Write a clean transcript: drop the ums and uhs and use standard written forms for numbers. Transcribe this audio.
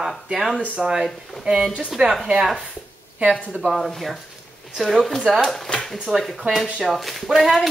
Down the side, and just about half to the bottom here. So it opens up into like a clamshell. What I have in